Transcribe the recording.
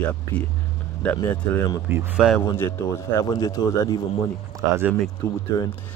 A pay. That me I tell you, my people, 500,000, 500,000 even money. Cause they make two turn.